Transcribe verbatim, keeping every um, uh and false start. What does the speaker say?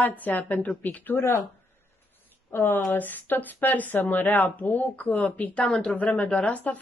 Pentru pictură. Uh, tot sper să mă reapuc. Uh, pictam într-o vreme doar asta.